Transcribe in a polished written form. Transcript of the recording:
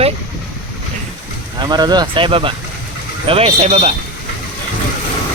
અમારા જો સાંઈ બાબા, હે ભાઈ, સાંઈ બાબા.